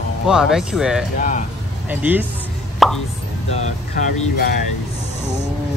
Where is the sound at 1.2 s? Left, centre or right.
Left.